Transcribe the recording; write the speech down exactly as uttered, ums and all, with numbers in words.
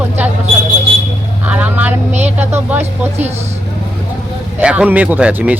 পঞ্চাশ বছর বয়স, আর আমার মেয়েটা তো বয়স পঁচিশ। এখন মেয়ে কোথায় আছে? মেয়ে?